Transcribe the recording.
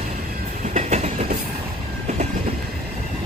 (no speech)